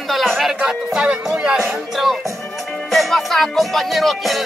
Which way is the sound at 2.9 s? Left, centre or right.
Centre.